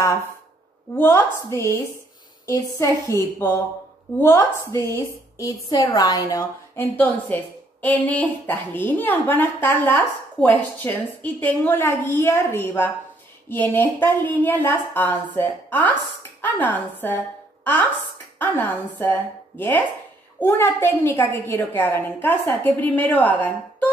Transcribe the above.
What's this? It's a hippo. What's this? It's a rhino. Entonces, en estas líneas van a estar las questions y tengo la guía arriba. Y en estas líneas las answer. Ask and answer. Ask and answer. Yes? Una técnica que quiero que hagan en casa, que primero hagan.